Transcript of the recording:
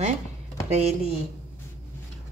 Né? Pra ele.